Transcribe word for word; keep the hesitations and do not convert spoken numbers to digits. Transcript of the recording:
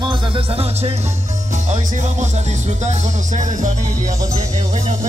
Hermosas esta noche. Hoy sí vamos a disfrutar con ustedes, familia, porque Eugenio.